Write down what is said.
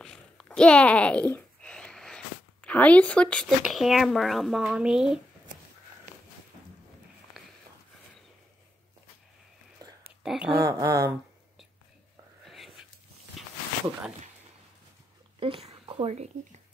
Yay! How do you switch the camera, Mommy? Hold on. It's recording.